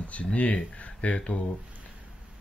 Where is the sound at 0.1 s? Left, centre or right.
Left.